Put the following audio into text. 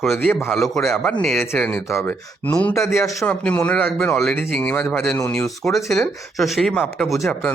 করে দিয়ে ভালো করে আবার নেড়ে চেড়ে নিতে হবে। নুনটা দেওয়ার সময় আপনি মনে রাখবেন অলরেডি চিংড়ি মাছ ভাজা নুন ইউজ করেছিলেন, তো সেই মাপটা বুঝে আপনার।